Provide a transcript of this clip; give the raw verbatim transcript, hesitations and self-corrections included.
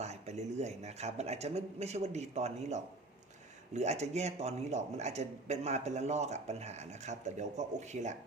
ลายไปเรื่อยๆนะครับ มันอาจจะไม่ไม่ใช่ว่าดีตอนนี้หรอก หรืออาจจะแย่ตอนนี้หรอก มันอาจจะเป็นมาเป็นระลอกอะปัญหานะครับ แต่เดี๋ยวก็โอเคแหละ